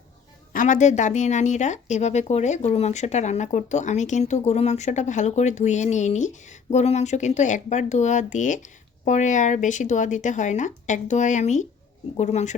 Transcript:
আমাদের দাদি নানিরা এভাবে করে গরু মাংসটা রান্না করতো। আমি কিন্তু গরু মাংসটা ভালো করে ধুয়ে নিয়ে নিই। গরু মাংস কিন্তু একবার ধোয়া দিয়ে পরে আর বেশি ধোয়া দিতে হয় না, এক ধোয়ায় আমি গরু মাংস।